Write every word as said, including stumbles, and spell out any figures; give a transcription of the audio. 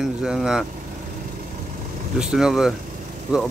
And that. Just another little.